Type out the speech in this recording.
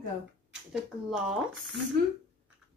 Go. The glass.